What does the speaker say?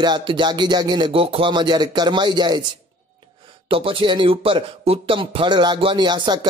રાત જાગી જાગીને ગોખવામાં જ્યારે કરમાઈ જાય છે, તો પછી એની ઉપર ઉત્તમ ફળ લાગવાની આશા.